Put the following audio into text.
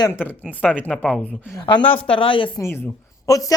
Центр ставить на паузу. Она вторая снизу. Вот.